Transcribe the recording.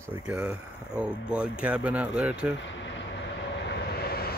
It's like a old log cabin out there too.